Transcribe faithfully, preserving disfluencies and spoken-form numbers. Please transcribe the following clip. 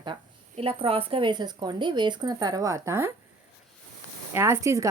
ఇలా క్రాస్గా వేసేసుకోండి. వేసుకున్న తర్వాత యాజ్ టీజ్గా.